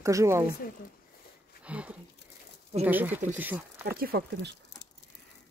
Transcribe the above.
Покажи лаву. Смотри. Даже тут еще артефакты нашла.